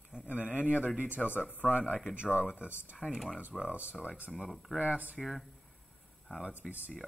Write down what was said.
Okay, and then any other details up front I could draw with this tiny one as well. So like some little grass here. Let me see.